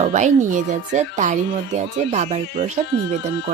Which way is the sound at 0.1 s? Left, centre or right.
Right.